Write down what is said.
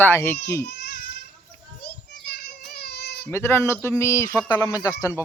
आहे की मित्रांनो, तुम्ही स्वतःला म्हणत असताना.